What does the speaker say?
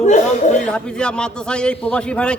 খলিল হাফিজিয়া মাদ্রাসায় এই প্রবাসী ভাইরা।